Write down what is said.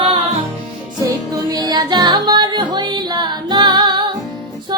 সেই তুমি আজ আমার হইলা না।